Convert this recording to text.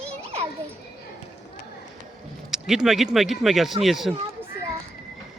Yeni geldi. Gitme gitme gitme, gelsin yesin. Ya bu siyah.